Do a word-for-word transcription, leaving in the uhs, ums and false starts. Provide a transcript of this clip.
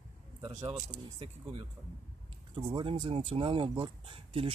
Държавата губи, всеки губи от това. Като говорим за националния отбор, ти лично